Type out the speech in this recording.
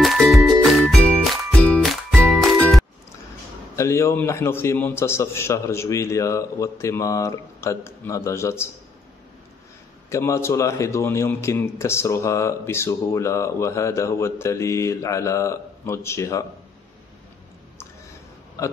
اليوم نحن في منتصف شهر جويليا والثمار قد نضجت. كما تلاحظون يمكن كسرها بسهولة، وهذا هو الدليل على نضجها.